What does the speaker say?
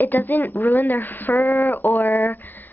It doesn't ruin their fur or